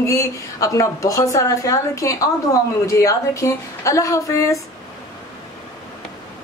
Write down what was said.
अपना बहुत सारा ख्याल रखें और दुआओं में मुझे याद रखें। अल्लाह हाफिज़।